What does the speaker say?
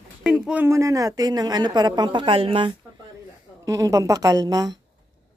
Po muna natin ng ano para pampakalma. Pampakalma.